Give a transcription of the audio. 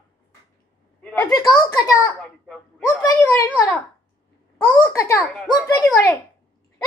Et puis quand on kata, wo pedi wale no. Quand on kata, wo pedi wale.